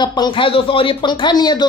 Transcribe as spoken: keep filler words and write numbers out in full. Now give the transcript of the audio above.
पंखा है दोस्तों, और ये पंखा नहीं है दोस्तों।